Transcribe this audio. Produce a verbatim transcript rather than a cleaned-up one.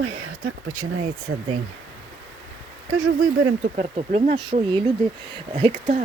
Ой, отак починається день. Кажу, виберемо ту картоплю. В нас що є? Люди гектар.